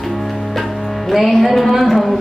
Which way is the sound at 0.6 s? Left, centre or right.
Centre.